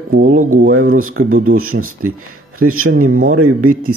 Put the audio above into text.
Ulogu u evropskoj budućnosti. Hrišćani moraju biti